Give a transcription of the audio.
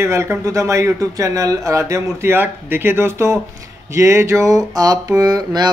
Welcome to the my YouTube channel Aradhya Murti art. देखिए दोस्तों, ये जो मैं।